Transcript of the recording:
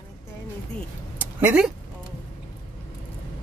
නිදි. නිදි?